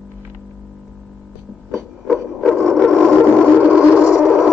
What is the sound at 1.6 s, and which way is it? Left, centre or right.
Music, centre.